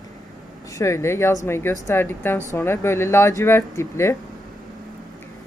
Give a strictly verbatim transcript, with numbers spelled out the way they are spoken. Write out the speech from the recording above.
Şöyle yazmayı gösterdikten sonra böyle lacivert dipli.